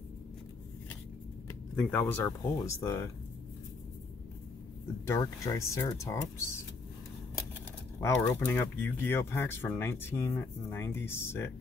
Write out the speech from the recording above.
I think that was our pull, was the Dark Driceratops. Wow, we're opening up Yu-Gi-Oh! Packs from 1996.